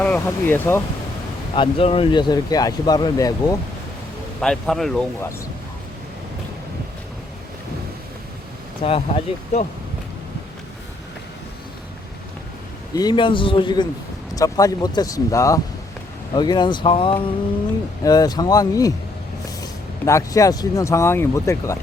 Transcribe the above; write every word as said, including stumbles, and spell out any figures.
하기 위해서, 안전을 위해서 이렇게 아시바를 메고 발판을 놓은 것 같습니다. 자, 아직도 이면수 소식은 접하지 못했습니다. 여기는 상황, 에, 상황이 낚시할 수 있는 상황이 못 될 것 같아요.